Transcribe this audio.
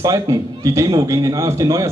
Die Demo gegen den AfD-Neujahrs.